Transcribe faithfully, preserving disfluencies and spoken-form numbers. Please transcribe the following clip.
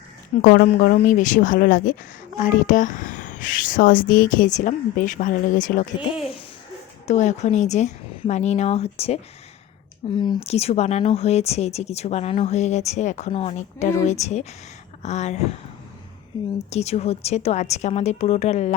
গরম গরমই বেশি ভালো লাগে। আর এটা সস দিয়েই খেয়েছিলাম, বেশ ভালো লেগেছিলো খেতে। তো এখন এই যে বানিয়ে নেওয়া হচ্ছে, কিছু বানানো হয়েছে, এই যে কিছু বানানো হয়ে গেছে, এখনও অনেকটা রয়েছে আর কিছু হচ্ছে। তো আজকে আমাদের পুরোটা।